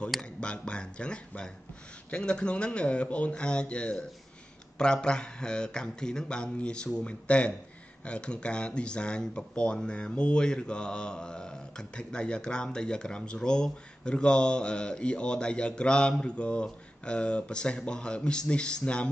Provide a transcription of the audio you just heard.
យើងអាចបើកបានអញ្ចឹងណាបាទអញ្ចឹងនៅក្នុងហ្នឹងបងអូនអាចប្រើប្រាស់កម្មវិធីហ្នឹងបានងាយស្រួលមែនតើក្នុងការ design ប្រព័ន្ធណាមួយឬក៏ context diagram, diagram 0ឬក៏ ER diagram ឬក៏ process របស់ business ណា។